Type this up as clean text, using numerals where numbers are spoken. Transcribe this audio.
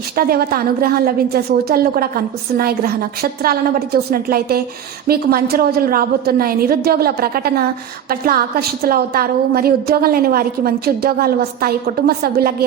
ఇష్టదేవత అనుగ్రహం లభించే సూచనలు కూడా కనిపిస్తున్నాయి. గ్రహ నక్షత్రాలను బట్టి చూసినట్లయితే మీకు మంచి రోజులు రాబోతున్నాయి. నిరుద్యోగుల ప్రకటన పట్ల ఆకర్షితులు అవుతారు. మరి ఉద్యోగం లేని వారికి మంచి ఉద్యోగాలు వస్తాయి. కుటుంబ సభ్యులకి